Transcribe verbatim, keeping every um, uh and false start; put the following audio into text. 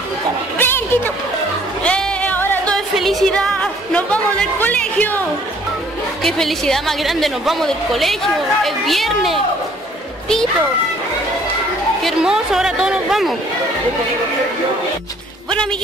Ven, Tito. Eh, ahora todo es felicidad. Nos vamos del colegio. Qué felicidad más grande, nos vamos del colegio. Es viernes. Tito. Qué hermoso, ahora todos nos vamos. Bueno, amiguitos.